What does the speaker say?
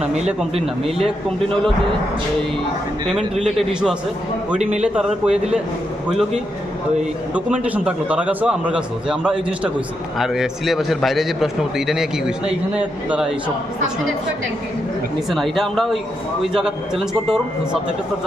না, মেইলে কমপ্লেন না, মেইলে কমপ্লেন হইলো যে এই payment related issue আছে, ওইটি মেইলে তারা কয়ে দিলে হইলো কি, ওই ডকুমেন্টেশন থাকলো তারা কাছেও আমরা কাছেও যে আমরা এই জিনিসটা কইছি। আর সিলেবাসের বাইরে যে প্রশ্নপত্র, এটা নিয়ে কি কইছে? না, এখানে তারা এইসব প্রশ্ন নিছে না। এটা আমরা ওই জায়গা চ্যালেঞ্জ করতে পারবো সাবজেক্ট।